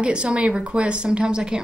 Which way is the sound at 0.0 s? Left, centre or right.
Centre.